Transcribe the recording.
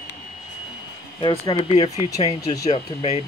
There's going to be a few changes yet to made.